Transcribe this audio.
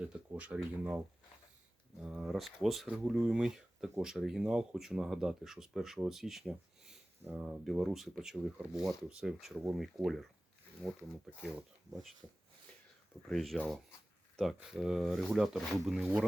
Також оригінал. Розкос регулюємий, також оригінал. Хочу нагадати, що з 1 січня білоруси почали фарбувати все в червоний колір. От воно таке от, бачите, поприїжджало. Так, регулятор глибини.